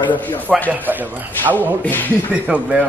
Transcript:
Right there. Right there. Right there, bro. I will hold it.